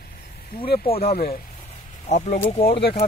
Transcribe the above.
पूरे पौधा में। आप लोगों को और देखा।